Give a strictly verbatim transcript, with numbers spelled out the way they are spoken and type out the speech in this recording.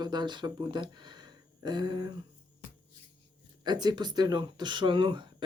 Далі буде. Е, а ці пострілю, то що, ну,